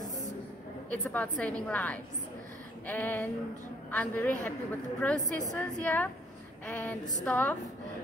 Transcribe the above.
It's about saving lives, and I'm very happy with the processes here and staff.